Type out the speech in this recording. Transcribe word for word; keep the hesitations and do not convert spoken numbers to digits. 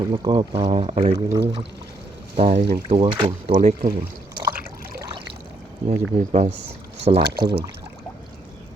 แล้วก็ปลาอะไรไม่รู้ครับ ตายหนึ่งตัวครับผมตัวเล็กครับผม น่าจะเป็นปลาสลาดครับผม